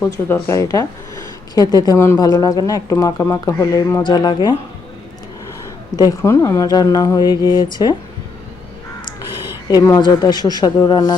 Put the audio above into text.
কচু তরকারিটা খেতে তেমন ভালো লাগে না, একটু মাখা মাখা হলেই মজা লাগে। দেখুন আমার রান্না হয়ে গিয়েছে। এই মজাদার সুস্বাদু রান্না।